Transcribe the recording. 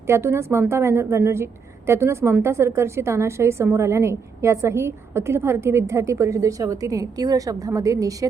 त्यातूनच ममता सरकारची तानाशाही समोर आल्याने याचाही अखिल भारतीय विद्यार्थी परिषदेच्या वतीने तीव्र शब्दामध्ये निषेध.